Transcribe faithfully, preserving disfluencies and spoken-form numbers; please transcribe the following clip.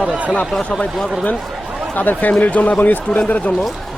আপনারা সবাই দোয়া করবেন তাদের ফ্যামিলির জন্য এবং স্টুডেন্টদের জন্য।